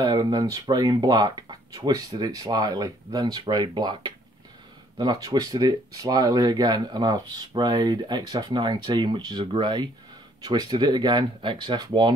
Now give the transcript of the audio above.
And then spraying black, I twisted it slightly, then sprayed black. Then I twisted it slightly again and I sprayed XF19, which is a grey. Twisted it again, XF1,